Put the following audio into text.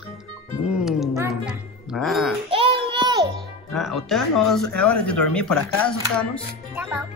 O Thanos, é hora de dormir por acaso, Thanos? Tá bom.